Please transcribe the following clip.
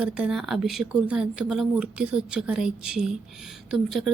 करताना अभिषेक करून झाल्यानंतर तुम्हाला मूर्ती स्वच्छ करायची आहे. तुमच्याकडे.